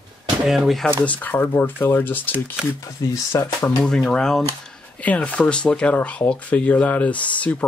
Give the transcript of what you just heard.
And we have this cardboard filler just to keep the set from moving around. And a first look at our Hulk figure. That is super